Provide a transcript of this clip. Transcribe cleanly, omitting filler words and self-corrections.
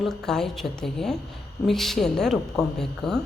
ಕಾಯಿ ಜೊತೆಗೆ ಮಿಕ್ಸಿಯಲ್ಲೇ ರುಬ್ಕೊಬೇಕು.